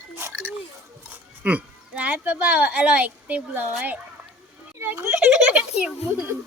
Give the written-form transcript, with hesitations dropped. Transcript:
ร้านป้าเบ้าอร่อยเต็มร้อย ถีบมือ